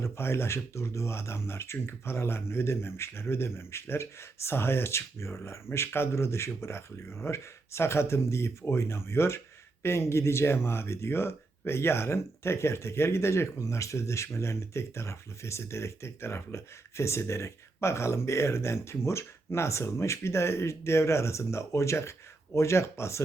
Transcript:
Paylaşıp durduğu adamlar. Çünkü paralarını ödememişler, ödememişler. Sahaya çıkmıyorlarmış. Kadro dışı bırakılıyor. Sakatım deyip oynamıyor. Ben gideceğim abi diyor. Ve yarın teker teker gidecek bunlar sözleşmelerini tek taraflı feshederek, tek taraflı feshederek. Bakalım bir Erden Timur nasılmış? Bir de devre arasında Ocak basın.